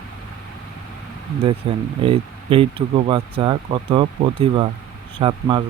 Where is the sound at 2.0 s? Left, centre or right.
Centre.